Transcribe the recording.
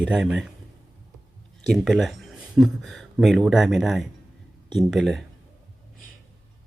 ได้ไหม กินไปเลย ไม่รู้ได้ไม่ได้ กินไปเลย